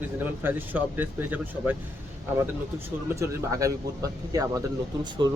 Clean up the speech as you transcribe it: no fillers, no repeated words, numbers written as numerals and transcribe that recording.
Reasonable প্রাইসে সব dress পেয়ে যাবেন। সবাই আমাদের নতুন শোরুমে চলে যাবেন। আগামী বুধবার থেকে আমাদের নতুন শোরুম।